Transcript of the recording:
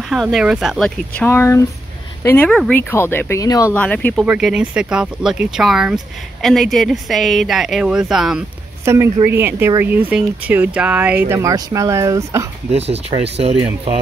How there was that Lucky Charms. They never recalled it, but you know, a lot of people were getting sick off Lucky Charms, and they did say that it was some ingredient they were using to dye the marshmallows. Oh. This is trisodium